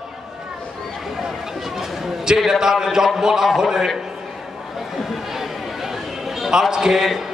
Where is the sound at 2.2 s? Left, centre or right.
Centre.